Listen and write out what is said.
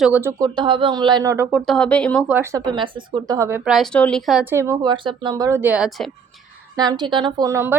যোগাযোগ করতে হবে, অনলাইন অর্ডার করতে হবে, ইমো হোয়াটসঅ্যাপে মেসেজ করতে হবে। প্রাইসটাও লেখা আছে, ইমো হোয়াটসঅ্যাপ নাম্বারও দেওয়া আছে। নাম, ঠিকানা, ফোন নাম্বার।